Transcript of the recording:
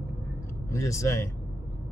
I'm just saying.